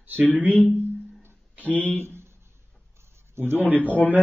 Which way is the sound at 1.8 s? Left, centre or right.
Left.